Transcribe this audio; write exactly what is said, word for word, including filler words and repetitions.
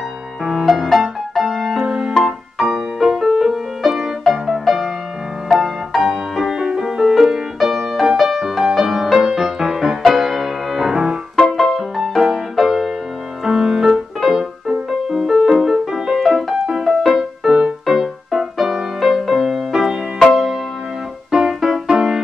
(no speech)